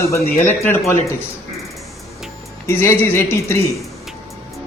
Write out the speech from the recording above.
ಬಂದು elected politics. His age is 83.